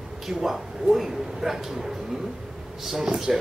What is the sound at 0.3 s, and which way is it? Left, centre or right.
A man's voice, centre.